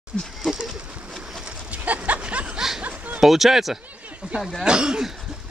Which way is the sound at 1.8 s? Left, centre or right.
Right.